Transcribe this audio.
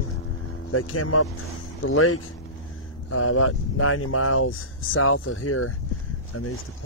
They came up the lake about 90 miles south of here, and they used to